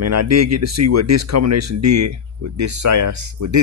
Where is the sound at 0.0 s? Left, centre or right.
Right.